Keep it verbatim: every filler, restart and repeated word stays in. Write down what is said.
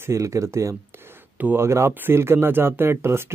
Cell करते हैं। तो अगर आप सेल करना चाहते हैं, ट्रस्ट।